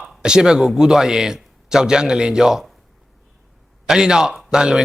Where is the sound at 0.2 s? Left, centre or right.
Centre.